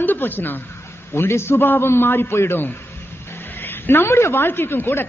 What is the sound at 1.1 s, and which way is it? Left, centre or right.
A man's voice, left.